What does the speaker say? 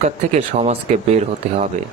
থেকে সমাজকে বের হতে হবে।